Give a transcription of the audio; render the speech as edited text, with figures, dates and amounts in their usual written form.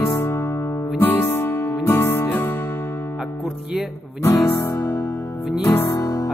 Вниз, вниз, вверх. Аккорд Е вниз, вниз.